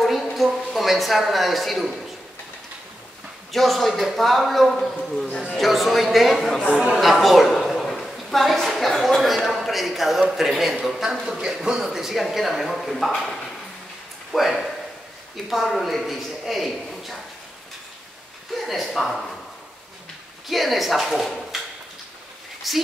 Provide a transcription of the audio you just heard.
Corinto comenzaron a decir unos: yo soy de Pablo, yo soy de Apolo. Y parece que Apolo era un predicador tremendo, tanto que algunos decían que era mejor que Pablo. Bueno, y Pablo les dice: hey, muchachos, ¿quién es Pablo? ¿Quién es Apolo? Si